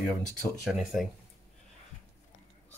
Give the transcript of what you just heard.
You having to touch anything.